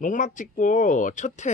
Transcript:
농막 짓고 첫해.